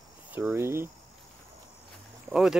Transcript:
Three. Oh,